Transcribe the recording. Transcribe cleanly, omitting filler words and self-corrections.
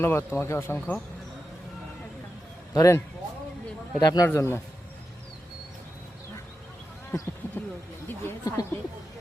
ধন্যবাদ তোমাকে অসংখ্য। ধরেন, এটা আপনার জন্য।